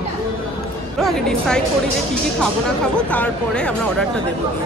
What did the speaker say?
আগে ডিসাইড করি যে কী কী খাবো না খাবো, তারপরে আমরা অর্ডারটা দেবো।